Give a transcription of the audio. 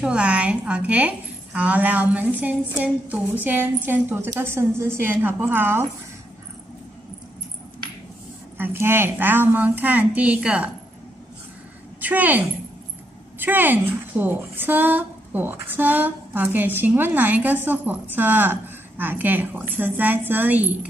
出来，OK。好，来，我们先读这个生字先，好不好？OK，来，我们看第一个，train，train，火车，火车。OK，请问哪一个是火车？OK，火车在这里。